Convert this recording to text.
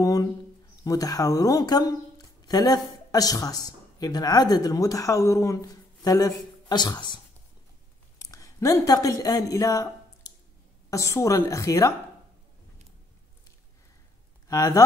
متحاورون كم؟ 3 أشخاص. إذن عدد المتحاورون 3 أشخاص. ننتقل الآن إلى الصورة الأخيرة. هذا.